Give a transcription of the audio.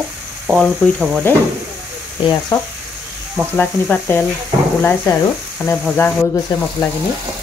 All কৰি থ'ব দেই। এয়া চাওক, মছলাখিনিৰ পৰা তেল ওলাইছে আৰু মানে ভজা হৈ গৈছে মছলাখিনি।